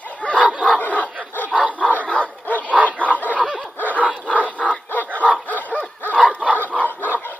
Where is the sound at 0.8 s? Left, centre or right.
Left.